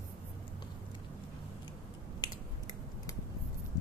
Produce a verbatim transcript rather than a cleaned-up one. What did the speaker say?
(no speech)